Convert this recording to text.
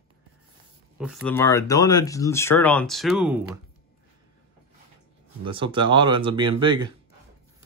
With the Maradona shirt on too. Let's hope that auto ends up being big.